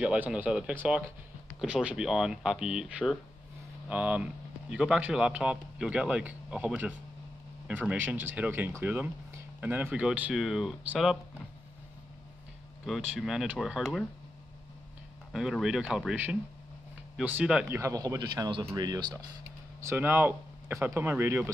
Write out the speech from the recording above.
Get lights on the side of the Pixhawk. Controller should be on, happy, sure. You go back to your laptop, you'll get like a whole bunch of information, just hit OK and clear them. And then if we go to setup, go to mandatory hardware, and go to radio calibration, you'll see that you have a whole bunch of channels of radio stuff. So now if I put my radio